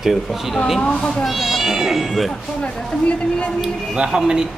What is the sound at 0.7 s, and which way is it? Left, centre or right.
Speech, left.